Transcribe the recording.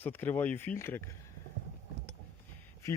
Відкриваю фільтрик.